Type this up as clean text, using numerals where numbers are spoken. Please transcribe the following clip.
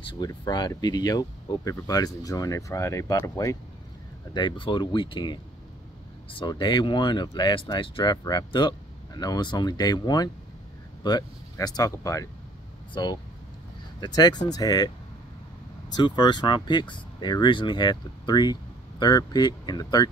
With a Friday video. Hope everybody's enjoying their Friday, by the way, a day before the weekend. So day one of last night's draft wrapped up. I know it's only day one, but let's talk about it. So the Texans had 2 first round picks. They originally had the third pick and the